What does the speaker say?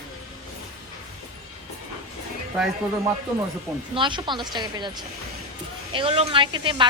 Price পড়বে মাত্র 950। 950 টাকা পেয়ে যাচ্ছে। এগুলো মার্কেটে।